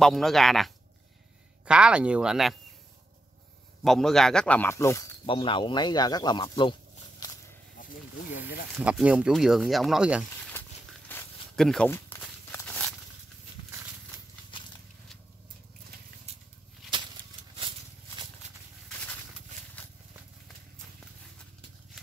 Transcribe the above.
Bông nó ra nè, khá là nhiều nè anh em. Bông nó ra rất là mập luôn, bông nào cũng lấy ra rất là mập luôn. Mập như ông chủ vườn vậy đó. Mập như ông chủ vườn với ông nói kìa, kinh khủng.